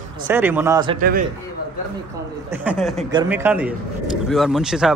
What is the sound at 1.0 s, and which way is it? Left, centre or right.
Speech, right.